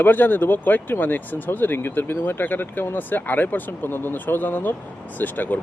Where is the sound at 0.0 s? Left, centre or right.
Left.